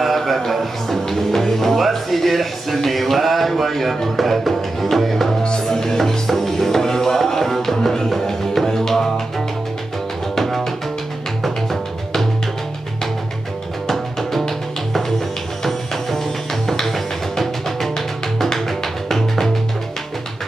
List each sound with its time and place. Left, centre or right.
0.0 s music: centre
5.4 s music: left
5.8 s music: centre
10.3 s music: centre
13.8 s music: centre